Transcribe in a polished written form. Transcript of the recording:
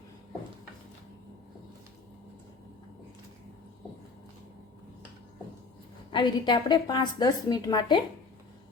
આવી રીતે આપણે 5-10 મિનિટ માટે.